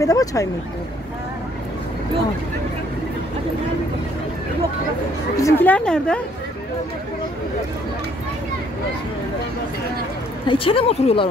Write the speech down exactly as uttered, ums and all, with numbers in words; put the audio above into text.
Bedava çay mı bu? Yok. Bizimkiler nerede? Ha, içeride mi oturuyorlar?